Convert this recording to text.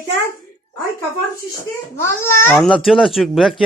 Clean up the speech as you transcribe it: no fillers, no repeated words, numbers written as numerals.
Yeter. Ay kafam şişti. Vallahi. Anlatıyorlar çünkü bırak.